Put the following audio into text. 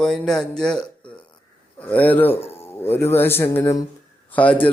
5 പേർ ഒരു പ്രാവശ്യമെങ്കിലും ഹാജർ.